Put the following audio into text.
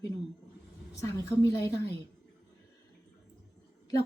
พี่น้อง สร้างให้เขามีรายได้ แล้ว